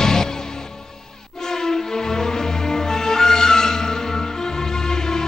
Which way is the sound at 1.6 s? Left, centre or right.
Centre.